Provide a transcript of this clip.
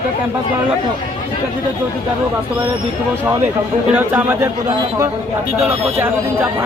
Campus করার লক্ষ্য, শিক্ষার্থীদের যৌক্তিক দাবি ও বাস্তবায়নের বিক্ষোভ সমাবেশ, এটা হচ্ছে আমাদের প্রধান লক্ষ্য। আর দ্বিতীয় লক্ষ্য হচ্ছে এতদিন যা।